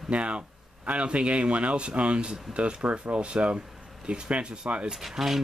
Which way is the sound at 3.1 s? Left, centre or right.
Right.